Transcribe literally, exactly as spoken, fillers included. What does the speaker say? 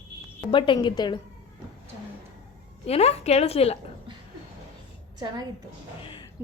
ಒಬ್ಬಟ್ಟು ಹೆಂಗಿತ್ತು ಹೇಳು? ಏನ ಕೇಳಿಸ್ಲಿಲ್ಲ. ಚೆನ್ನಾಗಿತ್ತು.